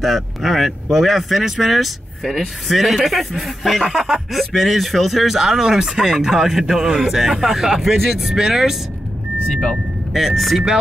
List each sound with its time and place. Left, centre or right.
0.0 s speech: centre
9.5 s speech: left
10.1 s speech: centre